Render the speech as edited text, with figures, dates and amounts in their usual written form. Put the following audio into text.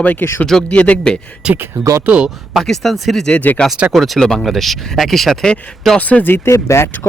সবাইকে সুযোগ দিয়ে দেখবে, ঠিক গত পাকিস্তান সিরিজে যে কাজটা করেছিল বাংলাদেশ। একই সাথে টসে জিতে ব্যাট।